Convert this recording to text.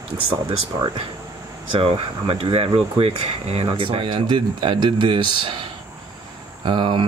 Install this part. So I'm gonna do that real quick and I'll get back to you. I did this.